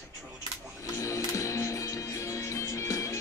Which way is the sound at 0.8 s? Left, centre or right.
Left.